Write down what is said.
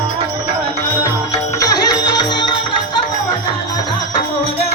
जाहीर.